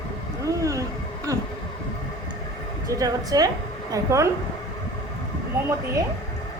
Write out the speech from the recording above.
যেটা হচ্ছে এখন মোমো দিয়ে।